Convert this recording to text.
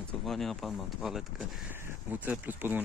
Nocowania, pan ma toaletkę WC plus podłączenie.